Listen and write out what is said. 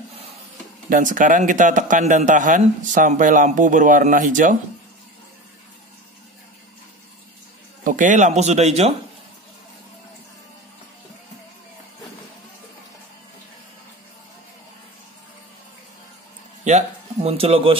Dan sekarang kita tekan dan tahan sampai lampu berwarna hijau. Oke, lampu sudah hijau. Ya, muncul logo.